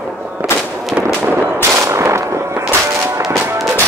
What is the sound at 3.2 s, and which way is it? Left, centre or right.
Music, right.